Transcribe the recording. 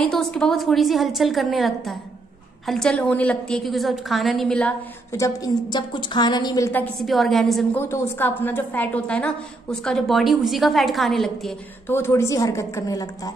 तो उसके बाद वो थोड़ी सी हलचल करने लगता है, हलचल होने लगती है, क्योंकि उसे खाना नहीं मिला। तो जब कुछ खाना नहीं मिलता किसी भी ऑर्गेनिज्म को, तो उसका अपना जो फैट होता है ना, उसका जो बॉडी उसी का फैट खाने लगती है, तो वो थोड़ी सी हरकत करने लगता है।